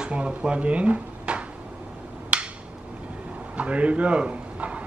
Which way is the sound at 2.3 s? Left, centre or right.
Right.